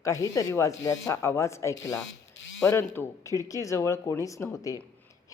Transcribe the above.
काहीतरी वाजल्याचा आवाज ऐकला. परंतु खिडकीजवळ कोणीच नव्हते.